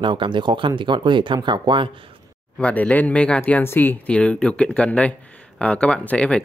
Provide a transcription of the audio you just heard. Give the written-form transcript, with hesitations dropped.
Nào cảm thấy khó khăn thì các bạn có thể tham khảo qua. Và để lên Mega Diancie thì điều kiện cần đây, các bạn sẽ phải.